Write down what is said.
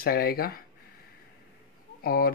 Side आएगा। और।